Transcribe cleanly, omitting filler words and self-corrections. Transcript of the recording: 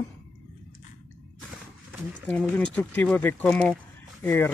Tenemos un instructivo de cómo